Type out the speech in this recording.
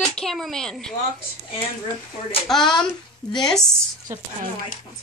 Good cameraman. Blocked and reported. This. It's a peg.